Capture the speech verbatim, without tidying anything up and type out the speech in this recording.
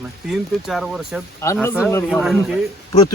तीन ते चार वर्षात असं अन्नच होणार हे होईल की. पृथ्वी.